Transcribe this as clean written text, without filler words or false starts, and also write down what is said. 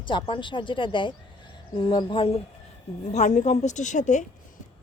চাপান সার যেটা দেয় ভার্মি কম্পোস্টের সাথে।